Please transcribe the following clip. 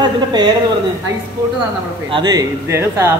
ഇതിന്റെ പേരെന്ന് പറഞ്ഞേ? ഐസ്പോട്ട് എന്നാണ് നമ്മുടെ പേര്. അതെ, ഇദ്ദേഹം.